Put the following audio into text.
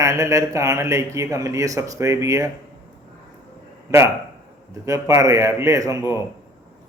Channel എല്ലാവരും കാണാൻ, like ചെയ്യുക, കമൻറ്റ് ചെയ്യുക, സബ്സ്ക്രൈബ് ചെയ്യുക. ഇടാ ഇതൊക്കെ പറയാറില്ലേ സംഭവം.